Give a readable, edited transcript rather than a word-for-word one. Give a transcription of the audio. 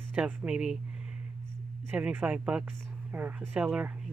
Stuff maybe 75 bucks, or a seller.